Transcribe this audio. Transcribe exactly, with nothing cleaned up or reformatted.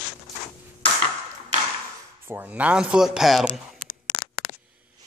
For a nine foot paddle.